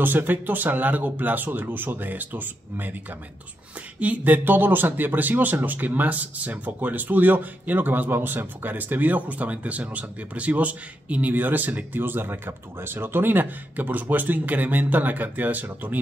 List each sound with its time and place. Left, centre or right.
0.0 s speech: right
4.0 s speech: right